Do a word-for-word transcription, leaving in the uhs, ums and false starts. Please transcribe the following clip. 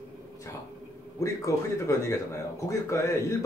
자, 우리 그 흔히들 그런 얘기 하잖아요. 고깃가에 일반